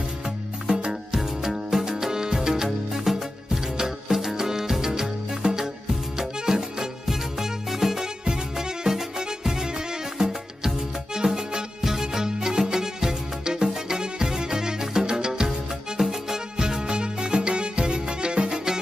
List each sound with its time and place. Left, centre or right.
0.7 s music: right
1.1 s music: centre